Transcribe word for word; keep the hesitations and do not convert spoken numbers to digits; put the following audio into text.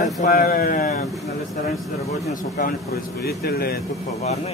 Това е, нали, стараем се да работим с локални производители тук във Варна.